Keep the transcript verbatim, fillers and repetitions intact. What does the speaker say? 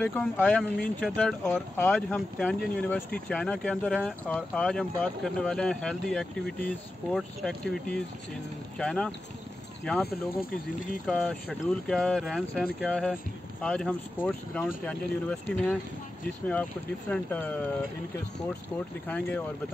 I am Amin Chadar और आज हम तियानजिन यूनिवर्सिटी चाइना के अंदर हैं और आज हम बात करने वाले हैं healthy activities, sports activities in China। यहाँ पे लोगों की ज़िंदगी का शेड्यूल क्या है, रहन सहन क्या है। आज हम स्पोर्ट्स ग्राउंड तियानजिन यूनिवर्सिटी में हैं, जिसमें आपको डिफरेंट इनके स्पोर्ट्स कोर्ट दिखाएंगे और बता।